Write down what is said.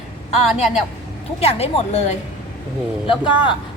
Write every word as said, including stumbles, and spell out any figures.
อ่าเนี่ยเนี่ยทุกอย่างได้หมดเลย โอ้โห แล้วก็